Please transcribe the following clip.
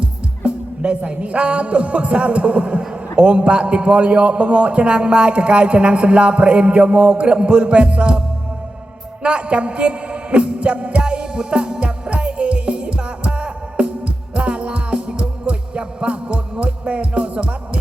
ได้ใส่นี่ สาธุ สาธุ โอมปะติพลโยบะโมชนังบายกะกายชนังสลาพระเอ็นโยโมเครื่องปืนแปดเสิร์ฟ นะจำจิต มิจำใจ พุทธจำไร เออีมะมะ ลาลา จิกงกุยจับปะโกนงอยเปโนสวัสดี